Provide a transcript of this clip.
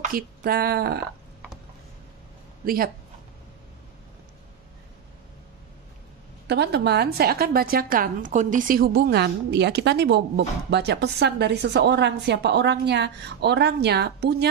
Kita lihat. Teman-teman, saya akan bacakan kondisi hubungan. Ya, kita nih mau baca pesan dari seseorang, siapa orangnya. Orangnya punya